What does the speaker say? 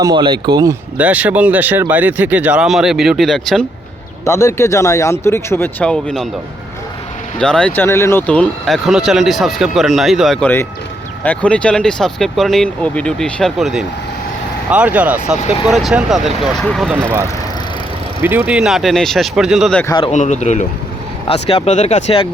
আসসালামু আলাইকুম। দেশ এবং দেশের বাইরে থেকে যারা আমার এই ভিডিওটি দেখছেন তাদেরকে জানাই আন্তরিক শুভেচ্ছা ও অভিনন্দন। যারা এই চ্যানেলে নতুন, এখনও চ্যানেলটি সাবস্ক্রাইব করেন নাই, দয়া করে এখনই চ্যানেলটি সাবস্ক্রাইব করে নিন ও ভিডিওটি শেয়ার করে দিন। আর যারা সাবস্ক্রাইব করেছেন তাদেরকে অসংখ্য ধন্যবাদ। ভিডিওটি না টেনে শেষ পর্যন্ত দেখার অনুরোধ রইল। আজকে আপনাদের কাছে এক